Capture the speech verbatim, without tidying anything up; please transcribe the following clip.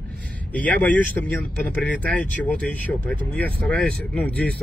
И я боюсь, что мне понаприлетает чего-то еще. Поэтому я стараюсь, ну, действовать.